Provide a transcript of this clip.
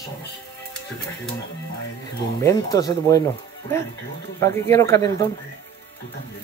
El invento es el bueno. ¿Para qué quiero calentón?